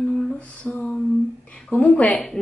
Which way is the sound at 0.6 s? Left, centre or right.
Centre.